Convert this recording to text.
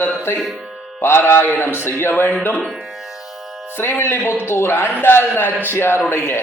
பாராயணம் செய்ய வேண்டும். ஸ்ரீவில்லிபுத்தூர் ஆண்டாள் நாச்சியாருடைய